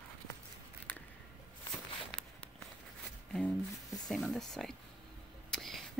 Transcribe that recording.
And the same on this side.